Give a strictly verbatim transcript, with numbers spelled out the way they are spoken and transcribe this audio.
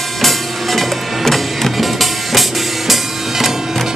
(no speech)